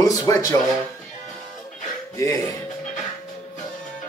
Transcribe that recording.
It's wet, y'all. Yeah.